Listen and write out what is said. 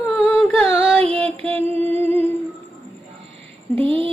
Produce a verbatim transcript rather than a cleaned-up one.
ഗായകൻ.